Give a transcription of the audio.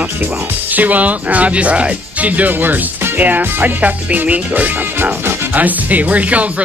She won't. She won't? No, I've tried. She'd do it worse. Yeah, I just have to be mean to her or something. I don't know. I see. Where you coming from?